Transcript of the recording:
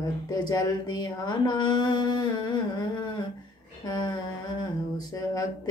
वक्त जल्दी आना, उस वक्त।